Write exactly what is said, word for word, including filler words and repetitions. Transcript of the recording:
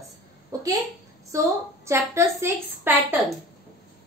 Okay, so chapter six, pattern.